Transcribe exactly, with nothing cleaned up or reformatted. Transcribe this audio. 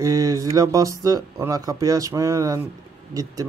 E, zile bastı. Ona kapıyı açmaya ben gittim.